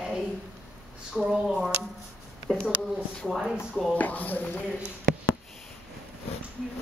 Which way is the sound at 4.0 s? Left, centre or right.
Left.